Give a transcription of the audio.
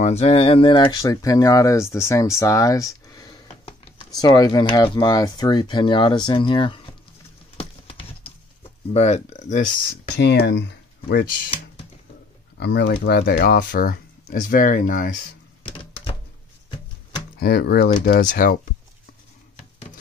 Ones. And then actually Pinata is the same size. So I even have my 3 pinatas in here. But this tin, which I'm really glad they offer, is very nice. It really does help.